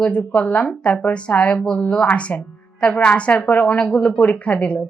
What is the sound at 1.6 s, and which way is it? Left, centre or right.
A woman's voice, centre.